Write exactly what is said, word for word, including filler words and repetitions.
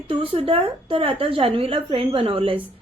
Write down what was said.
तू सुद्धा तर आता जान्हवीला फ्रेंड बनवलंयस.